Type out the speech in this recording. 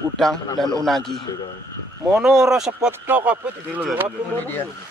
Udang dan unagi. Mono ora sepot tok kabeh. Ini dia.